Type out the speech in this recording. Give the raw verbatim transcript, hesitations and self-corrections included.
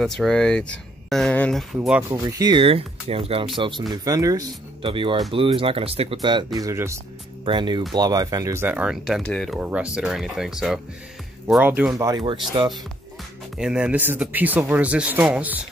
That's right. And if we walk over here, Cam's got himself some new fenders. W R Blue, he's not gonna stick with that. These are just brand new Blob Eye fenders that aren't dented or rusted or anything. So we're all doing bodywork stuff. And then this is the piece of resistance.